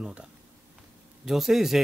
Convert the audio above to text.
のだ。女性性。